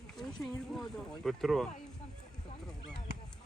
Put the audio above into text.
Лучше, ніж було до. Петро.